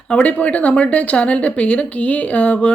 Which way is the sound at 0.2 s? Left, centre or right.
Left.